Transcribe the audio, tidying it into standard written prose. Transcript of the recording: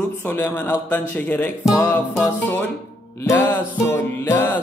Solü hemen alttan çekerek fa, fa, sol, la, sol, la,